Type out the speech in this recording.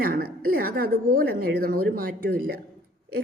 ആണ് അല്ലേ? അത് അതുപോലെ അങ്ങ് എഴുതണം, ഒരു മാറ്റവും ഇല്ല.